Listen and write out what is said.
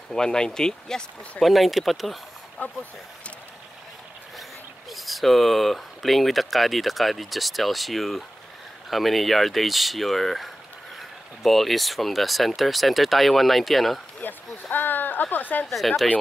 190? Yes po, sir. 190 pa to. Opo, sir. So, playing with the caddy just tells you how many yardage your ball is from the center. Center tayo 190, ano? Yes po, sir. Opo, center. Center yung